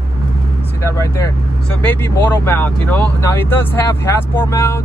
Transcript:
See that right there? So maybe moto mount, you know. Now it does have Hasport mount.